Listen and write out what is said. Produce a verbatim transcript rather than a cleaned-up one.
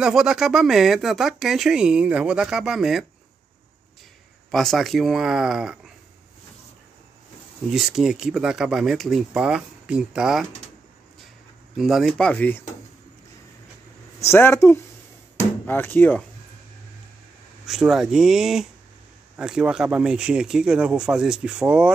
Ainda vou dar acabamento, ainda tá quente ainda. Vou dar acabamento. Passar aqui uma um disquinho aqui para dar acabamento, limpar, pintar. Não dá nem para ver. Certo? Aqui, ó. Costuradinho. Aqui o acabamentinho aqui, que eu ainda vou fazer isso de fora.